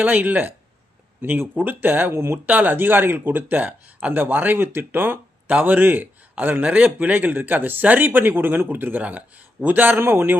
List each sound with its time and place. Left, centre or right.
0.0 s speech: right
2.5 s speech: right